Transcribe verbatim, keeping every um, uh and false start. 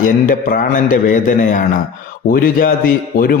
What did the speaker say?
എന്റെ പ്രാണന്റെ വേദനയാണ്. ഒരു ജാതി ഒരു.